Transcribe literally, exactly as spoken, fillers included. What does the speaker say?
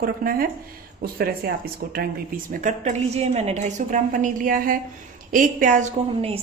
रखना है उस तरह से आप इसको ट्रायंगल पीस में कट कर लीजिए। मैंने ढाई सौ ग्राम पनीर लिया है। एक प्याज को हमने इस